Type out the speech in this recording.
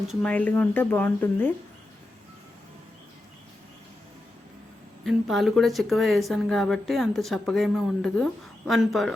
కొంచెం మైల్డ్గా ఉంటే బాగుంటుంది. నేను పాలు కూడా చిక్కగా వేసాను కాబట్టి అంత చప్పగా ఏమీ ఉండదు.